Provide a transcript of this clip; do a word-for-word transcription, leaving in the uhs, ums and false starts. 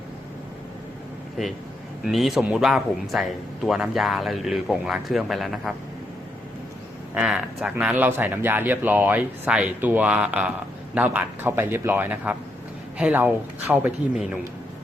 โอเคนี้สมมุติว่าผมใส่ตัวน้ำยาหรือผงล้างเครื่องไปแล้วนะครับ อ่าจากนั้นเราใส่น้ำยาเรียบร้อย ใส่ตัว ด้ามอัดเข้าไปเรียบร้อยนะครับ ให้เราเข้าไปที่เมนู